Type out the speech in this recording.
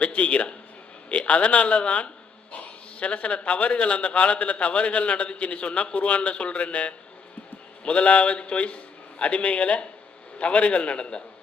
வச்சுக்கிறான். அதனால தான் சில சில தவறுகள் அந்த காலத்துல தவறுகள் நடந்துச்சுன்னு சொன்னா குர்ஆன்ல சொல்ற என்ன, முதலாவது சாய்ஸ் அடிமைகளை தவறுகள் நடந்தா.